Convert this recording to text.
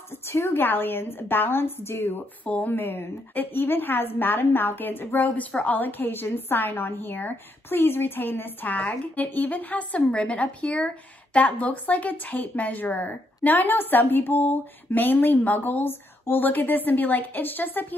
2 galleons, balance due, full moon. It even has Madame Malkin's robes for all occasions sign on here. Please retain this tag. It even has some ribbon up here that looks like a tape measurer. Now I know some people, mainly muggles, will look at this and be like, it's just a piece